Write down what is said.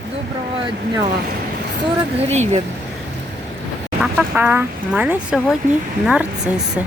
Доброго дня. 40 гривен. Ха-ха-ха, у мене сьогодні нарциси.